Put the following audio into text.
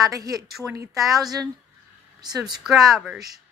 To hit 20,000 subscribers.